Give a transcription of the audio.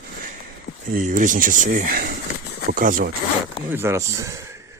І в різні часи показувати. Так, ну і зараз.